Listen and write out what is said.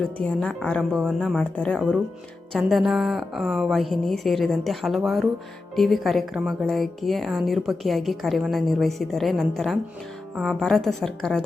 ವೃತ್ತಿಯನ್ನು ಆರಂಭವನ್ನು ಮಾಡ್ತಾರೆ. ಅವರು ಚಂದನ ವಾಹಿನಿ ಸೇರಿದಂತೆ ಹಲವಾರು TV ಕಾರ್ಯಕ್ರಮಗಳಿಗೆ ನಿರೂಪಕಿಯಾಗಿ ಕಾರ್ಯವನ್ನು ನಿರ್ವಹಿಸಿದ್ದಾರೆ. ನಂತರ ಭಾರತ ಸರ್ಕಾರದ.